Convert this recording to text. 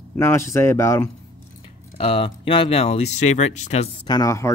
Not much to say about him. He might be my least favorite just because it's kind of hard.